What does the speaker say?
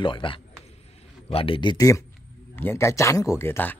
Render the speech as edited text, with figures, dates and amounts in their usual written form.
Lổi vào và để đi tiêm những cái chán của người ta.